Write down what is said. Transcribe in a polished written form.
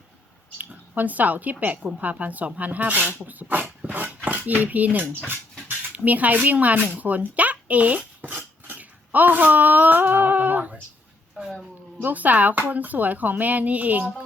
วันเสาร์ที่ 8 กุมภาพันธ์ 2568 EP 1 มีใครวิ่งมาหนึ่งคนจ๊ะเอ โอ้โห ลูกสาวคนสวยของแม่นี่เอง